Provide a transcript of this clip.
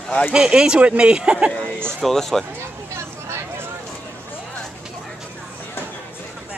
He's with me. Let's go this way.